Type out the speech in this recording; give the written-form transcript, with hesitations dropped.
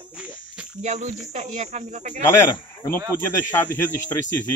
E a Lud e a Camila tá gravando. Galera, eu não podia deixar de registrar esse vídeo.